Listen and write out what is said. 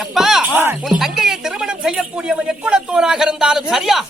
அப்பா, உன் தங்கையை திருமணம் செய்யக்கூடியவன் எக்குலத்தோனாக இருந்தாலும் சரியா?